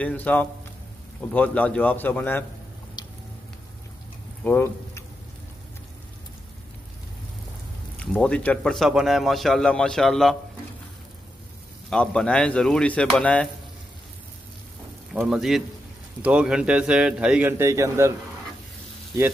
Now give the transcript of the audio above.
सा और बहुत लाजवाब सा बना है और बहुत ही चटपट सा बना है माशाअल्लाह माशाअल्लाह। आप बनाएं, ज़रूर इसे बनाएं। और मज़ीद 2 घंटे से 2.5 घंटे के अंदर ये।